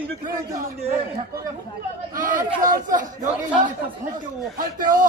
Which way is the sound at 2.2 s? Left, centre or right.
Right.